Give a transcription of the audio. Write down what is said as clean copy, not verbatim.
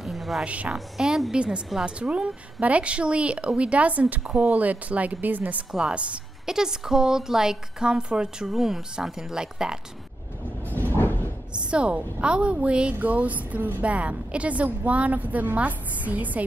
In Russia, and business class room, but actually we doesn't call it like business class. It is called like comfort room, something like that. So, our way goes through BAM. It is one of the must-see.